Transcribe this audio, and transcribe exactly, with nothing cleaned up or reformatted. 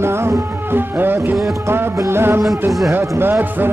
كي تقابل لا من تزهى تبات.